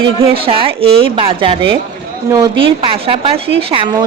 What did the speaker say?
ঘেঁষা এই বাজারে নদীর পাশাপাশি।